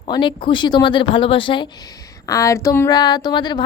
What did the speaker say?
অনেক খুশি তোমাদের ভালোবাসায়। আর তোমরা তোমাদের।